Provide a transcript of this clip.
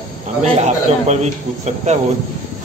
अम्मी आपके ऊपर भी कूद सकता है वो।